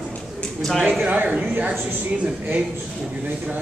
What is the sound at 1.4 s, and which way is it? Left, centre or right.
Speech, right.